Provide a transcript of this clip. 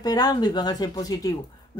Esperando y van a ser positivos.